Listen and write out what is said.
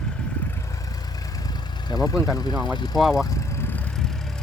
เดี๋ยวมาเบิ่งกันพี่น้องว่าสิพอบ่